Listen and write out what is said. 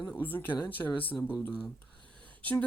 Uzun kenarın çevresini buldum. Şimdi